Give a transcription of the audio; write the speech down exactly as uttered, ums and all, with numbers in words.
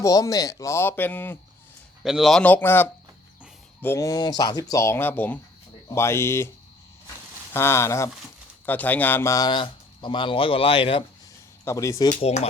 ผมเนี่ยล้อเป็น เป็นล้อนกนะครับ วงสามสิบสองนะครับผม ใบ ห้านะครับ ก็ใช้งานมาประมาณร้อยกว่าไร่นะครับ ก็พอดีซื้อโครงใหม่